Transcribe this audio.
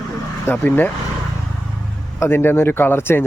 പിന്നെ അതിന്റെ ഒരു കളർ ചേഞ്ച്.